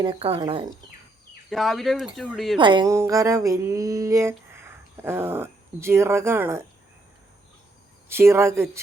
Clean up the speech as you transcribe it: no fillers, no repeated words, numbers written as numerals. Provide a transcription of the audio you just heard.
കാണാൻ. രാവിലെ വിളിച്ചു വിളിയുണ്ട്. ഭയങ്കര വലിയ ചിറകാണ്, ചിറക്.